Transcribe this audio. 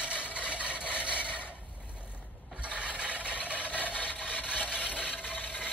(no speech)